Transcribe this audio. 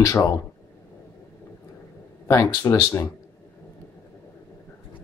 Control. Thanks for listening.